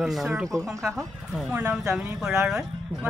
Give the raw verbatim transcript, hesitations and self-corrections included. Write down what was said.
ঈশ্বৰৰ প্ৰশংসা হওক। মোৰ নাম যামিনী বৰা ৰয়। মই।